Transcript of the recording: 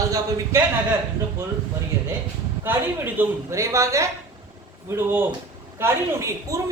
பாதுகாப்பு மிக்க நகர் என்ற பொருள் வருகிறது. கடிவிடுதும் விரைவாக விடுவோம். கடிநுனி கூர்மை.